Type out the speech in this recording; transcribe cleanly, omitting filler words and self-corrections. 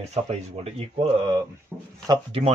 Supply is equal to equal demand.